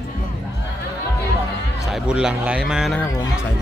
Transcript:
สายบุญหลั่งไหลมานะครับผมสาย